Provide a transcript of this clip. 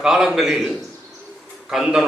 காலங்களில் கந்தன்.